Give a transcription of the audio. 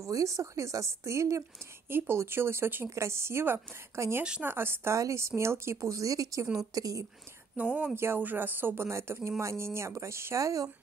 Высохли, застыли, и получилось очень красиво. Конечно, остались мелкие пузырики внутри, но я уже особо на это внимание не обращаю.